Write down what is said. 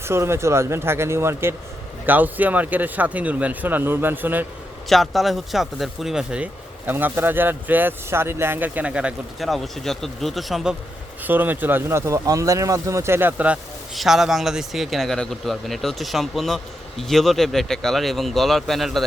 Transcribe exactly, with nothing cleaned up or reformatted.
শোরুমে চলে আসবেন। ঢাকা নিউ মার্কেট, গাউসিয়া মার্কেটের সাথেই নূর ম্যানশন, আর নূর ম্যানশনের চারতলায় হচ্ছে আপনাদের পূর্ণিমা শাড়ি। এবং আপনারা যারা ড্রেস, শাড়ি, লেহেঙ্গার কেনাকাটা করতে চান, অবশ্যই যত দ্রুত সম্ভব শোরুমে চলে আসবেন, অথবা অনলাইনের মাধ্যমে চাইলে আপনারা সারা বাংলাদেশ থেকে কেনাকাটা করতে পারবেন। এটা হচ্ছে সম্পূর্ণ ইয়েলো টাইপের একটা কালার এবং গলার প্যানেলটা।